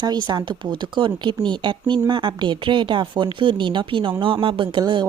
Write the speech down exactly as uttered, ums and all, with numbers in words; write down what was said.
ชาวอีสานทุกผู้ทุกคนคลิปนี้แอดมินมาอัปเดตเรดาร์ฝนคืนนี้เนาะพี่น้องเนาะมาเบิ่งกันเลย